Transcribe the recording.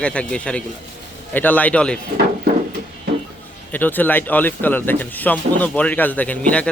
থাকবে এই শাড়িগুলো। এটা লাইট অলিভ, এটা হচ্ছে light olive colour. দেখেন সম্পূর্ণ বডির কাজ দেখেন, মিনাকারি।